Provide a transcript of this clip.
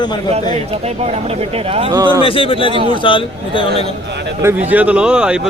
Message పెట్టలేదు 3 సార్లు మిగతా ఉన్నాయి. అంటే విజేతలు అయిపోయిన.